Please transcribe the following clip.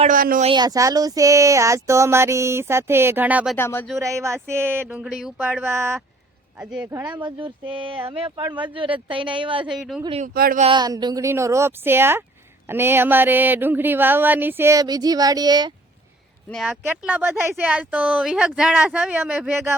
ઉપાડવાનું અહીંયા ચાલુ છે. આજ તો અમારી સાથે ઘણા બધા મજૂર આવ્યા છે ડુંગળી ઉપાડવા. આજે ઘણા મજૂર છે, અમે પણ મજૂર જ થઈને આવ્યા છે ડુંગળી ઉપાડવા. અને ડુંગળીનો રોપ છે આ, અને અમારે ડુંગળી વાવવાની છે બીજી વાડીએ. ને આ કેટલા બધા છે, આજ તો વિહક જાણા છે અમે ભેગા.